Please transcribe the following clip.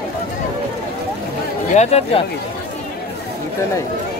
घ्यायच्यात का? इथं नाही.